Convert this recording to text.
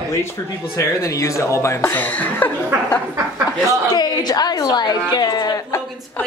Bleach for people's hair, and then he used it all by himself. Gage, I like it.